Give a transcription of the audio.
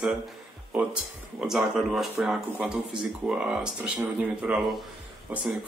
Od základu až po nějakou kvantovou fyziku a strašně hodně mi to dalo vlastně.